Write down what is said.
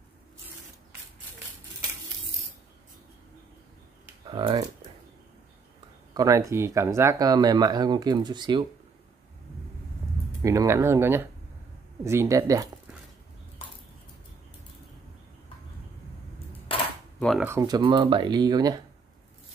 Đấy. Con này thì cảm giác mềm mại hơn con kia một chút xíu, vì nó ngắn hơn cơ nhá. Zin đét đẹp. Ngọn là 0.7 ly cơ nhá.